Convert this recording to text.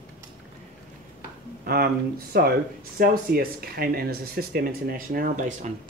So Celsius came in as a Système International based on